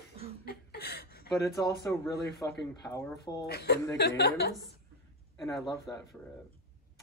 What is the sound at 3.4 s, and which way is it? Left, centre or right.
A woman's voice, left.